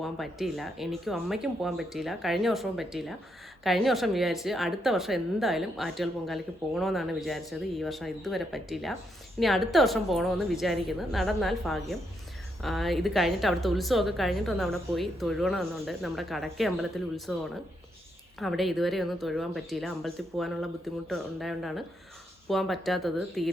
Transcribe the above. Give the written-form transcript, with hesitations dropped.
പോകാൻ പറ്റിയില്ല. എനിക്കും അമ്മയ്ക്കും പോകാൻ പറ്റിയില്ല. കഴിഞ്ഞ വർഷവും പറ്റിയില്ല. കഴിഞ്ഞ വർഷം വിചാരിച്ച് അടുത്ത വർഷം എന്തായാലും ആറ്റുകാൽ പൊങ്കാലയ്ക്ക് പോകണമെന്നാണ് വിചാരിച്ചത്. ഈ വർഷം ഇതുവരെ പറ്റിയില്ല. ഇനി അടുത്ത വർഷം പോകണമെന്ന് വിചാരിക്കുന്നു. നടന്നാൽ ഭാഗ്യം. ഇത് കഴിഞ്ഞിട്ട് അവിടുത്തെ ഉത്സവമൊക്കെ കഴിഞ്ഞിട്ടൊന്ന് അവിടെ പോയി തൊഴുവണമെന്നുണ്ട്. നമ്മുടെ കടക്ക അമ്പലത്തിൽ ഉത്സവമാണ്. അവിടെ ഇതുവരെ ഒന്നും തൊഴുവാൻ പറ്റിയില്ല. അമ്പലത്തിൽ പോകാനുള്ള ബുദ്ധിമുട്ട് ഉണ്ടായതുകൊണ്ടാണ് പോകാൻ പറ്റാത്തത്.